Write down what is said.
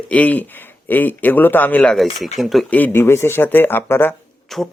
এগুলো তো আমি লাগাইছি, কিন্তু এই ডিভাইসের সাথে আপনারা ছোট্ট।